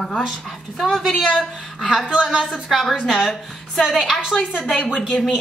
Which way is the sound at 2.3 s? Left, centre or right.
Centre.